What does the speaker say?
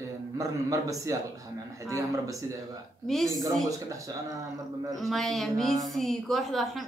Marba siyaa la dhahaa, macnaha xidigaha marba sida Messi- garoonku iska dhex soconaa, marba meel iska Maya. fiirinaa. Messi kooxda xun.